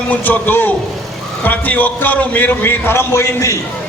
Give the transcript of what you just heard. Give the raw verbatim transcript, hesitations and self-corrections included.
ఉంచొద్దు. ప్రతి ఒక్కరూ మీరు, మీ తరం పోయింది.